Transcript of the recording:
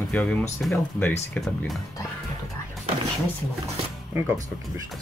Nupjovy mus ir vėl tu darysi kitą blyną. Taip, tu ką, jūs išmesi lauk. Nu, koks kokybiškas.